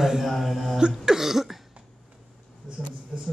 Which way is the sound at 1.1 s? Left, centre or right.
Centre.